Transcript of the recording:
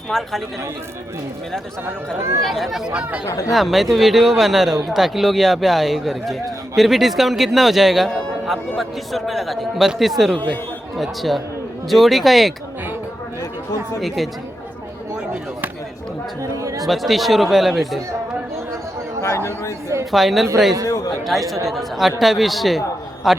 माल खाली करेंगे। मेला तो समझ लो खत्म हो गया है, बस माल खाली करेंगे। ना, मैं तो वीडियो बना रहा हूँ ताकि लोग यहाँ पे आए करके। फिर भी डिस्काउंट कितना हो जाएगा? आपको 3200 रुपये लगा देंगे। 3200 रुपये। अच्छा, जोड़ी का एक एक है जी। कोई भी लो। अच्छा, 3200 रुपयाला भेटेल। Final price? 2800 दे दो सर। 2800।